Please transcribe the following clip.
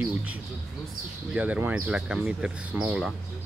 Huge. The other one is like a meter smaller.